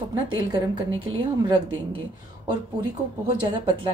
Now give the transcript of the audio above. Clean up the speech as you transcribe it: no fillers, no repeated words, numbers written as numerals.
अपना तेल गरम करने के लिए हम रख देंगे और पूरी को बहुत ज़्यादा पतला।